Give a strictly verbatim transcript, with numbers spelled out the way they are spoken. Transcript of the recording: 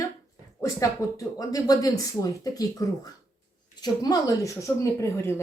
Ось так от один в один слой, такий круг. Щоб мало ли що, щоб не пригоріло.